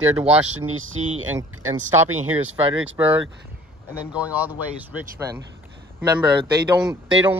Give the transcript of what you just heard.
There to Washington, D.C., and stopping here is Fredericksburg, and then going all the way is Richmond. Remember, they don't